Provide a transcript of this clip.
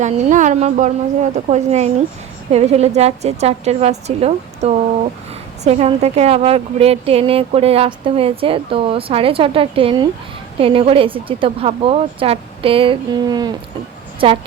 জানি না। আর আমার বরমশাই অত খোঁজ নেয়নি, ভেবেছিল যাচ্ছে, 4টের বাস ছিল। তো সেখান থেকে আবার ঘুরে ট্রেনে করে আসতে হয়েছে। তো 6:30 ট্রেনে করে এসেছি। তো ভাবো 4টে।